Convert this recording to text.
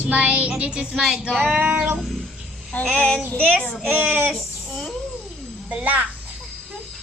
This is my dog. Girl. And this is black.